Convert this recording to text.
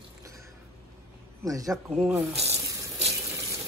Này chắc cũng.